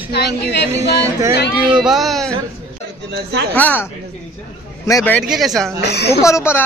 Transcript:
Thank you everyone. Thank you, bye. हाँ नहीं बैठ के कैसा ऊपर ऊपर।